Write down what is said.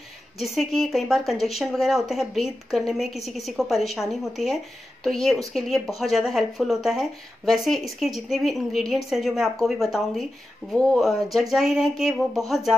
जिससे कि कई बार कंजक्शन वगैरह होता है, ब्रीथ करने में किसी किसी को परेशानी होती है, तो ये उसके लिए बहुत ज़्यादा हेल्पफुल होता है। वैसे इसके जितने भी इंग्रेडिएंट्स हैं जो मैं आपको भी बताऊंगी वो जग जाहिर है कि वो बहुत ज़्यादा।